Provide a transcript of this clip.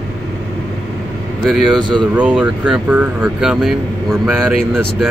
Videos of the roller crimper are coming. We're matting this down.